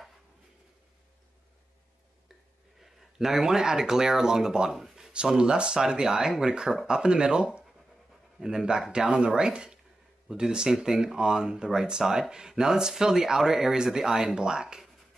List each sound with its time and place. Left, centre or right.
2.8 s speech: centre
5.1 s speech: centre